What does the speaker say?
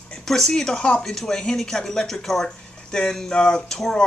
Proceeded to hop into a handicap electric cart, then tore